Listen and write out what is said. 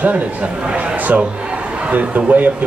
Representatives. So the way of